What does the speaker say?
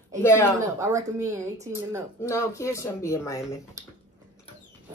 18 and up. I recommend 18 and up. No, kids shouldn't be in Miami.